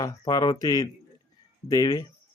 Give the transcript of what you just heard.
Parvati Devi.